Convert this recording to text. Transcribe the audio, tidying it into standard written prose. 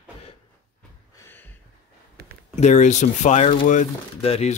There is some firewood that he's